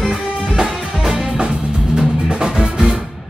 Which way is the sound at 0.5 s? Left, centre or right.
Centre.